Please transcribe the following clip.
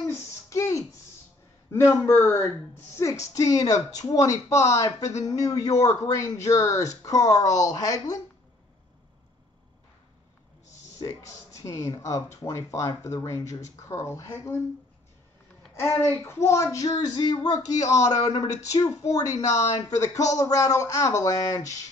Skates, number 16 of 25 for the New York Rangers, Carl Hagelin. 16 of 25 for the Rangers, Carl Hagelin. And a quad jersey rookie auto, number to 249 for the Colorado Avalanche,